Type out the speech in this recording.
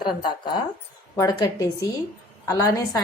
దాకా వడకట్టేసి అలానే.